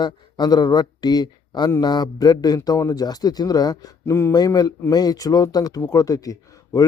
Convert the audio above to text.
ಅಂದ್ರೆ ರೊಟ್ಟಿ, ಅನ್ನ, ಬ್ರೆಡ್ ಇಂಥವನ್ನು ಜಾಸ್ತಿ ತಿಂದ್ರೆ ನಿಮ್ಮ ಮೈ ಮೇಲೆ ಮೈ ಚಲೋ ತಂಗೆ ತುಂಬಿಕೊಳ್ತೈತಿ. ಒಳ್ಳೆ.